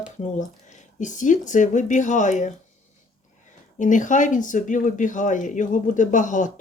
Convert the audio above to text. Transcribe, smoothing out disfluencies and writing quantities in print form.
Пхнула. І сік цей вибігає. І нехай він собі вибігає, його буде багато.